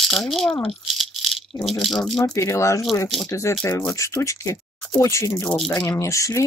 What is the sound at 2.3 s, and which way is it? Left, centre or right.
Speech, left.